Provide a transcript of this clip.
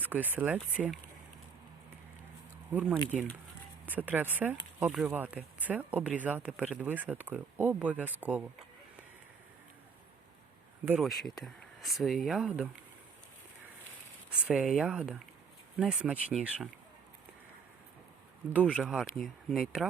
Селекції Гурмандін. Це треба все обривати, це обрізати перед висадкою обов'язково. Вирощуйте свою ягоду. Своя ягода найсмачніша. Дуже гарні нейтрали.